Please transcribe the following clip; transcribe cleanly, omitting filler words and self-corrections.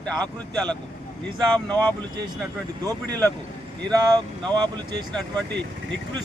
ఆకృత్యాలకు, నిజాం నవాబులు చేసినటువంటి దోపిడీలకు, నిజాం నవాబులు చేసినటువంటి నికృష్ట.